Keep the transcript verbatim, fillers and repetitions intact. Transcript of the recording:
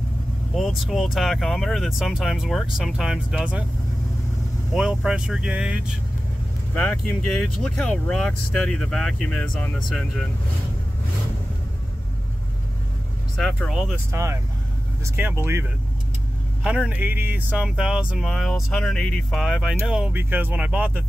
Old school tachometer that sometimes works, sometimes doesn't. Oil pressure gauge, vacuum gauge. Look how rock steady the vacuum is on this engine. Just after all this time, I just can't believe it. hundred eighty some thousand miles, hundred eighty-five. I know because when I bought the